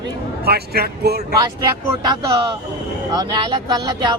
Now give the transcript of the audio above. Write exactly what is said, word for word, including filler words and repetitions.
Fast track court. Fast track कोर्टात अ, न्यायालयात चालण्यात यावं.